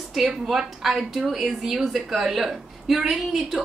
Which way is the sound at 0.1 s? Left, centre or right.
Centre.